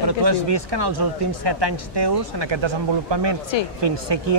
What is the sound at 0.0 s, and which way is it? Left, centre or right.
Speech, right.